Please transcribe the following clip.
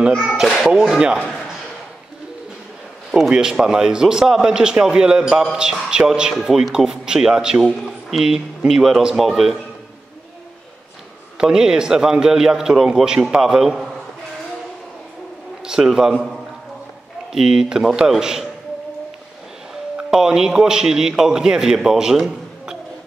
Przedpołudnia. Uwierz Pana Jezusa, a będziesz miał wiele babć, cioć, wujków, przyjaciół i miłe rozmowy. To nie jest Ewangelia, którą głosił Paweł, Sylwan i Tymoteusz. Oni głosili o gniewie Bożym,